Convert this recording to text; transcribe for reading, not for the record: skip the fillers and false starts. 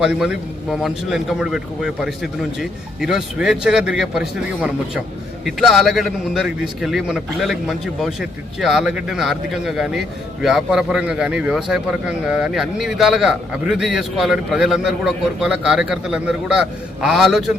10 మంది మనుషులు వెనకబడి పెట్టుకుపోయే పరిస్థితి నుంచి ఈరోజు స్వేచ్ఛగా తిరిగే పరిస్థితికి మనం వచ్చాం. ఇట్లా ఆళ్లగడ్డను ముందరికి తీసుకెళ్లి మన పిల్లలకి మంచి భవిష్యత్తు ఇచ్చి ఆళ్లగడ్డను ఆర్థికంగా కానీ, వ్యాపారపరంగా కానీ, వ్యవసాయపరంగా కానీ అన్ని విధాలుగా అభివృద్ధి చేసుకోవాలని ప్రజలందరూ కూడా కోరుకోవాలి. కార్యకర్తలందరూ కూడా ఆ ఆలోచన.